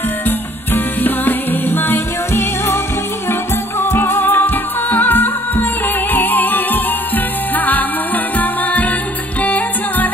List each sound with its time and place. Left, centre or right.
0.7 s music: left
3.8 s music: left